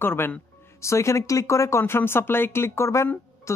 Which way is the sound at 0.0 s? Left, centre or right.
Left.